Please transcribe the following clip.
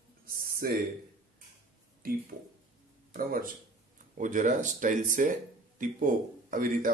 સે ટીપો, બરાબર છે? ઓ જરા સ્ટાઇલ સે ટીપો, આવી રીતે.